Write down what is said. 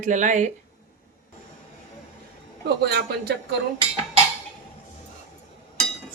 घेतलेला आहे. बघूया आपण चेक करून.